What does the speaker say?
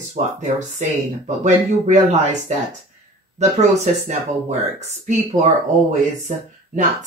Is what they're saying. But when you realize that the process never works, people are always not.